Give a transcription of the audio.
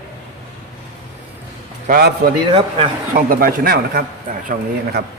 ครับ สวัสดีนะครับช่องตะบาย Channel นะครับช่องนี้นะครับ